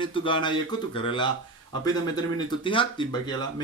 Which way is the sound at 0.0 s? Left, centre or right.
Centre.